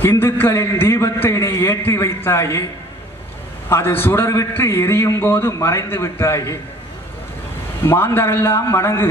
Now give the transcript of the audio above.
இந்துக்களின் தீபத்தை நீ ஏற்றி வைத்தாயே, அது சுடர்விட்டு எரியும் போது மறைந்து விட்டாயே. மாந்தரெல்லாம் வணங்கு.